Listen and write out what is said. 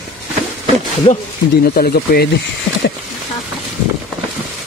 Oh, hala, hindi na talaga pwede.